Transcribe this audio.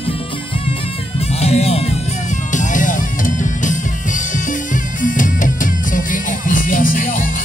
Ayo, ayo. So kene bisa siap.